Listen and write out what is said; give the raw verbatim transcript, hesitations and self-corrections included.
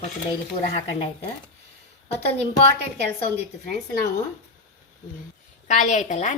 ಕೊತ್ತು ಬೈಲಿ ಪೂರ ಹಾಕೊಂಡಾಯ್ತು. ಮತ್ತೊಂದು ಇಂಪಾರ್ಟೆಂಟ್ ಕೆಲಸ ಒಂದಿತ್ತು ಫ್ರೆಂಡ್ಸ್. ನಾವು ಖಾಲಿ ಆಯ್ತಲ್ಲ.